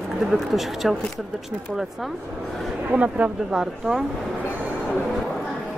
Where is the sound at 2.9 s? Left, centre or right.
Right.